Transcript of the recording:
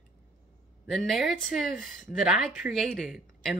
The narrative that I created and